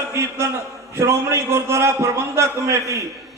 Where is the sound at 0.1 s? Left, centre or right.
Right.